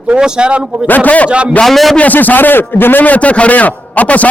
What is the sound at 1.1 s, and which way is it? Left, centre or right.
Speech, left.